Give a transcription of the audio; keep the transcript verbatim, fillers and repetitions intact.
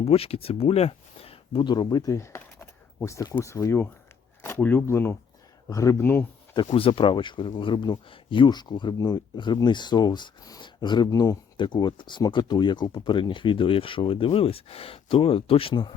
Грибочки, цибуля. Буду робити ось таку свою улюблену грибну таку заправочку, таку грибну юшку, грибну, грибний соус, грибну таку от смакоту, як у попередніх відео, якщо ви дивились, то точно.